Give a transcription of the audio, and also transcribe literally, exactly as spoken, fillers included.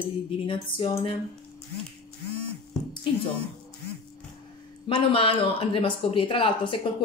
Di divinazione. Insomma, mano a mano andremo a scoprire. Tra l'altro, se qualcuno